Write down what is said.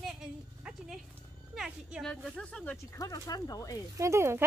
Nè, chị nè. Nhà chị yêu. Người số người chỉ khóc cho sáng đầu ấy. Nên tôi.